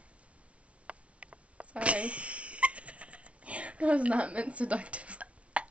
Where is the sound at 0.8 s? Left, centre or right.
Right.